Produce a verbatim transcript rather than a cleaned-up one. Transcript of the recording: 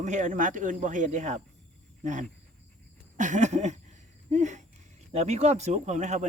ผมเฮ็ดอันหมาตัวอื่นบ่เฮ็ดเด้ครับ นั่น แล้วมีความสุขผมนะครับ.